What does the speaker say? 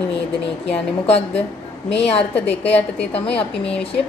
නිවේදනය කියන්නේ මොකක්ද? මේ අර්ථ දෙක යටතේ තමයි අපි මේ විෂය.